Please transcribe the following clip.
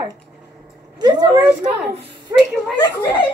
This is a race car. Freaking race car.